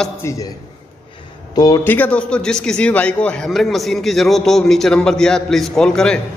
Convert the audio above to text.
मस्त चीज़ है। तो ठीक है दोस्तों, जिस किसी भी भाई को हैमरिंग मशीन की ज़रूरत हो, नीचे नंबर दिया है, प्लीज़ कॉल करें।